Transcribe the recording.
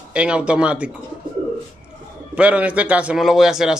en automático. Pero en este caso no lo voy a hacer así.